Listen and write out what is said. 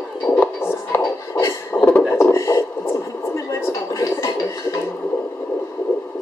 Sorry. That's That's my midwife's phone.